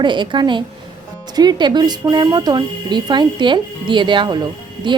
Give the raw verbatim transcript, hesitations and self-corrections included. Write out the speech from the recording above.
এখানে three table স্পুনের মতন refine তেল দিয়ে দেওয়া হলো। দিয়ে।